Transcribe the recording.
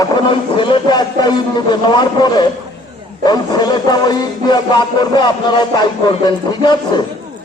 এখন ওই ছেলেটা একটা ইট নেবে, নেওয়ার পরে ওই ছেলেটা ওই ইট দিয়ে যা করবে আপনারা তাই করবেন, ঠিক আছে?